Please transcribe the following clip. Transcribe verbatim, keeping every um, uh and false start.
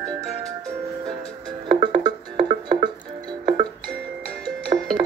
(no speech)